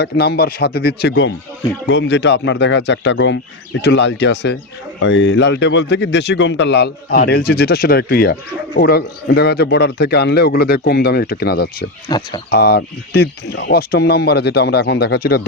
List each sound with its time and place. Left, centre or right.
0.0 s speech: left
12.0 s speech: centre
12.5 s speech: left